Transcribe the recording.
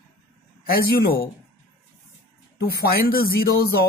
As you know, to find the zeros of